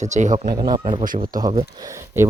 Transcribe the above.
যেই হোক না কেন আপনার বশীভূত হবে। এই।